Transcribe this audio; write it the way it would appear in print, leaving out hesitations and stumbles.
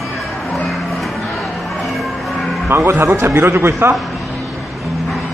망고 자동차 밀어주고 있어?